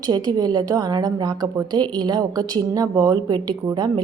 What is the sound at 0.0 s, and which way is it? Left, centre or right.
A woman's voice, centre.